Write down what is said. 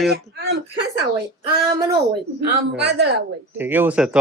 આમ ખાસા હોય, આમ નો હોય, આમ પાતળા હોય. એવું છે તો.